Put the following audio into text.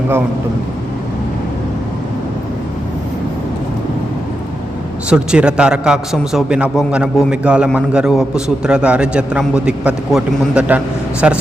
ఉంటుంది. సుచిర తారకాక్షము శోభిన బొంగన భూమి గాల మన్గరువపు సూత్రధారి జత్రంబు దిక్పతి కోటి ముందటన్.